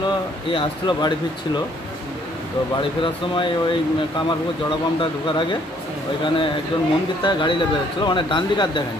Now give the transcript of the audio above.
এই আসছিল, বাড়ি ফিরছিল। তো বাড়ি ফেরার সময় ওই কামারপুকুর জড়াপামটা ঢোকার আগে ওইখানে একজন মন্দির থেকে গাড়ি বেরোচ্ছিলো, মানে ডান দিকে আর দেখেনি।